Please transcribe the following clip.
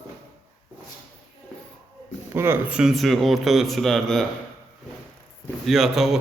Bura üçüncü orta ölçülərdə yataq.